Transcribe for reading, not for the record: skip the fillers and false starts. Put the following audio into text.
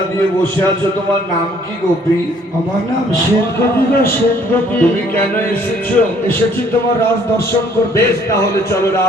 দিয়ে বসে আছো, তোমার নাম কি গোপী? আমার নাম শ্বেত গোপী গো, শ্বেত গোপী। তুমি কেন এসেছো? এসেছি তোমার রাজ দর্শন করতে। বেশ, তাহলে চলো।